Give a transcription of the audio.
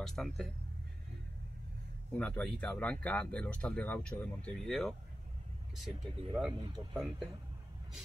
Bastante. Una toallita blanca del Hostal de Gaucho de Montevideo, que siempre hay que llevar, muy importante.